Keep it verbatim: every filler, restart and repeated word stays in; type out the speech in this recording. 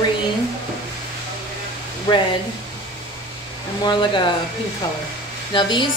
Green, red, and more like a pink color. Now these